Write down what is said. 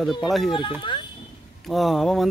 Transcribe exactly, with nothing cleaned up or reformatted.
அது பழகி இருக்கு. ஆ அவன் வந்து.